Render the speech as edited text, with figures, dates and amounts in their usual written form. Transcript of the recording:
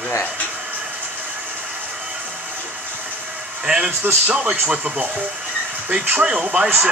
That. And it's the Celtics with the ball. They trail by 6.